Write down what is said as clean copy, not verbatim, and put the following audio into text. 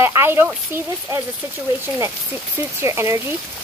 I don't see this as a situation that suits your energy.